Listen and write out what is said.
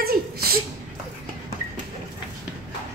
Vas-y.